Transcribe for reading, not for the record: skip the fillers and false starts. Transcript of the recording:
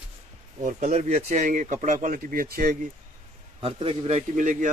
और कलर भी अच्छे आएंगे, कपड़ा क्वालिटी भी अच्छी आएगी, हर तरह की वैरायटी मिलेगी।